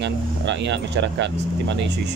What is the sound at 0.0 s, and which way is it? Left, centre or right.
Speech, right.